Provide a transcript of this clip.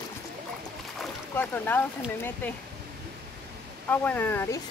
Cuando nado se me mete agua en la nariz.